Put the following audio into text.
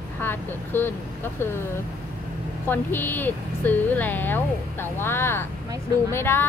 พลาดเกิดขึ้นก็คือ คนที่ซื้อแล้วแต่ว่าดูไม่ได้